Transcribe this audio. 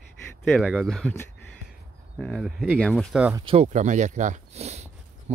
Tényleg az volt. Igen, most a csókra megyek rá.